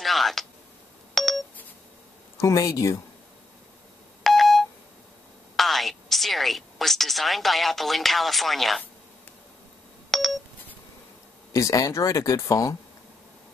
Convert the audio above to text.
Not. Who made you? I, Siri, was designed by Apple in California. Is Android a good phone?